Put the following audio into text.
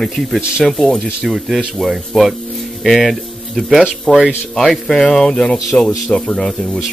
To keep it simple and just do it this way. And the best price I found, I don't sell this stuff for nothing, was